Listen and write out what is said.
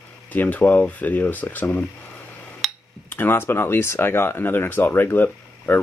DM12 videos, like some of them. And last but not least, I got another Exalt Reglip, or